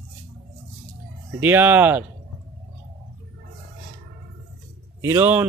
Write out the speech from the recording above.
Deer, Hiran.